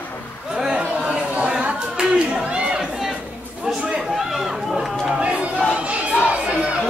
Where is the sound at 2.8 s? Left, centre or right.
Centre.